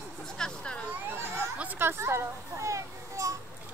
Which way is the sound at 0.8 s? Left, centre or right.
Right.